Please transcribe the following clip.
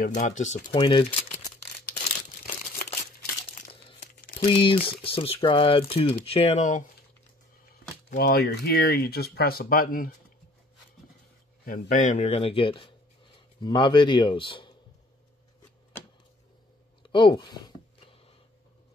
Have not disappointed. Please subscribe to the channel. While you're here, you just press a button and bam, you're going to get my videos. Oh,